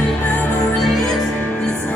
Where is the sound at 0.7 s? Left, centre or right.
Centre.